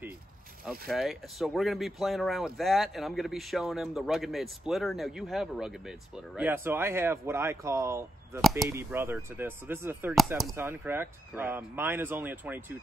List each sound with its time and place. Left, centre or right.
0.7 s speech: centre
8.4 s speech: centre